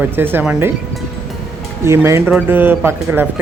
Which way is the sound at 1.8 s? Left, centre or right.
Right.